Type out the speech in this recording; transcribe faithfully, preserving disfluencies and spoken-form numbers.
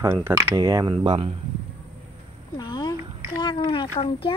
Phần thịt này ra mình bầm. Mẹ, cha con này còn chết.